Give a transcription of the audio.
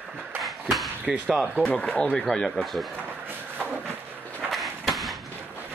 Okay, stop. Go no, all the way across. Yeah, that's it.